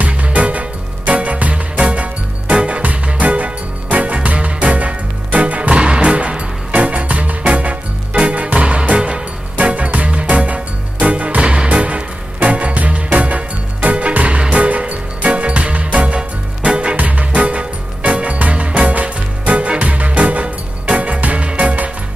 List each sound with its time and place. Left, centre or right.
0.0 s music: right
11.8 s music: right
16.9 s music: right